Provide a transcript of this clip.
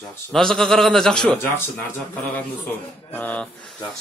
Жакшы. Нар жакка караганда жакшыбы? Жакшы, нар жакка караганда сонун. Жакшы.